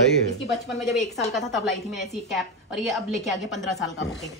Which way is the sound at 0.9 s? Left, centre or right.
Centre.